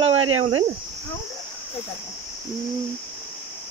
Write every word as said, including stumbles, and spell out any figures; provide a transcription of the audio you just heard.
वारी आउँदैन? आउँदैन।